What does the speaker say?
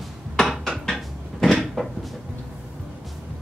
(no speech)